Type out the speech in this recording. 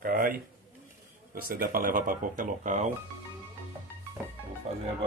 Cai. Você dá para levar para qualquer local. Vou fazer agora.